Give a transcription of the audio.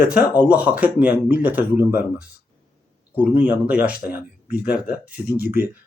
Allah hak etmeyen millete zulüm vermez. Kurunun yanında yaş da yanıyor. Bizler de sizin gibi.